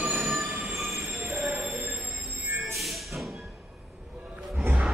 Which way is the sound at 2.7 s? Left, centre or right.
Centre.